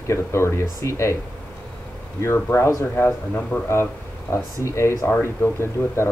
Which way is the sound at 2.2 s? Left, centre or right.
Left.